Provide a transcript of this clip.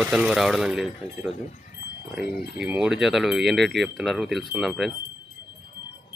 మొత్తంలో రావడం లేదు ఫ్రెండ్స్ ఈరోజు. మరి ఈ మూడు జతలు ఏం రేట్లు చెప్తున్నారు తెలుసుకుందాం ఫ్రెండ్స్.